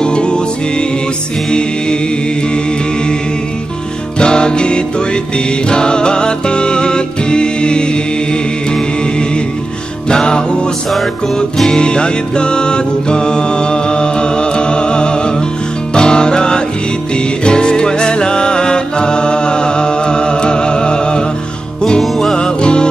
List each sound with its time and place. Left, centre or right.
0.0 s music: left
4.2 s music: left
10.0 s music: left
11.5 s music: centre
22.0 s music: centre
22.4 s music: left